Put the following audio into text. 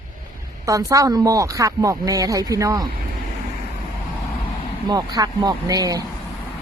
ตอนเช้าหมอกคักหมอกแน่ไทยพี่น้อง หมอกคักหมอกแน่